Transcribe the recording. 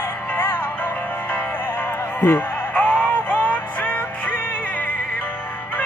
Oh, won't you keep